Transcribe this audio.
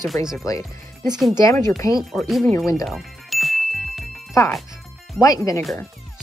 A razor blade. This can damage your paint or even your window. 5. White vinegar.